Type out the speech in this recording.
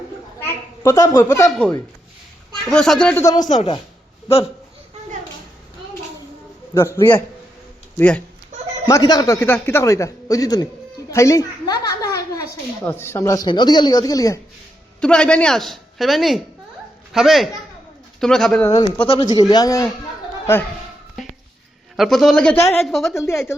প্রতাপ কই, প্রতাপ কই? সাধনা একটু ধরস না ওটা। ধর ধর, লিয়ে আয়, লিয়ে আয়। মা কিতা করতো, কিতা কিতা করো এটা? ওই দিত নি খাইলি? না না, আমরা হাঁস খাই না। আচ্ছা, আমরা আজ খাইনি। ওদিকে লিয়ে, ওদিকে লিয়ে। তোমরা খাইবাই নি? আস খাইবাই নি? খাবে? তোমরা খাবে না? না প্রতাপ জিগাইলি। আয় আয় আয়। আর প্রতাপ লাগে, আয় বাবা, জলদি আয়।